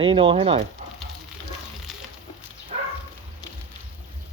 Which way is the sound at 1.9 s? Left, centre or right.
Centre.